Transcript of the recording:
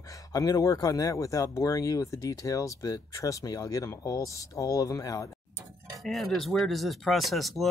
I'm going to work on that without boring you with the details, but trust me, I'll get them all of them out. And as weird as this process looks,